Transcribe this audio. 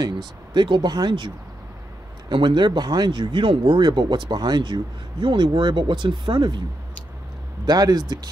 Things, they go behind you. And when they're behind you, you don't worry about what's behind you. You only worry about what's in front of you. That is the key.